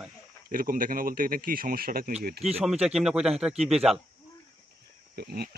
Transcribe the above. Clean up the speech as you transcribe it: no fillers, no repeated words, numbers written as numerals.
এরকম দেখানো বলতে এটা কি সমস্যাটা কি হইতেছে? কি সমস্যা কেমনে কইতা, এটা কি বেজাল।